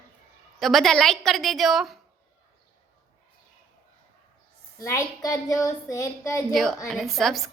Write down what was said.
તો બધા લાઈક કરી દેજો. લાઈક કરજો, શેર કરજો અને